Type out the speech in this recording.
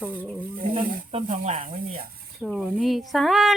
ต้นทองหลางไม่มีอ่ะ โทนี่สา